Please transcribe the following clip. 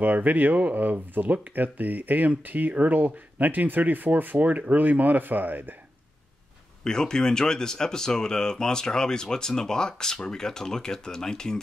Our video of the look at the AMT Ertl 1934 Ford Early Modified. We hope you enjoyed this episode of Monster Hobbies What's in the Box, where we got to look at the